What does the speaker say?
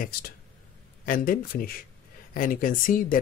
Next, and then finish. And you can see that